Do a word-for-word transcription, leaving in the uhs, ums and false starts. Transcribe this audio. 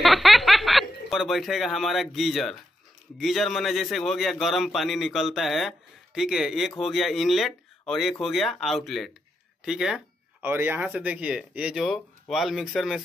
पर बैठेगा हमारा गीजर। गीजर माने जैसे हो गया गर्म पानी निकलता है, ठीक है। एक हो गया इनलेट और एक हो गया आउटलेट, ठीक है। और यहाँ से देखिए ये जो वाल मिक्सर में।